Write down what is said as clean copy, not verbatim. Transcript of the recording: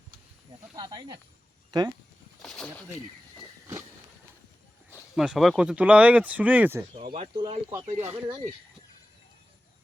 এত তাড়াতাড়ি না। তাই? এত দেরি। মানে সবাই কচু তোলা হয়ে গেছে, শুরু হয়ে গেছে। সবার তোলা হলে কত দেরি হবে না জানিস?